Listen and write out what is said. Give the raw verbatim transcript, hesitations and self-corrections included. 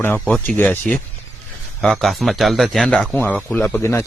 આપણે હવે પહોંચી ગયા છીએ. આવા ઘાસમાં ચાલતા ધ્યાન રાખવું, આવા ખુલ્લા પગે ના.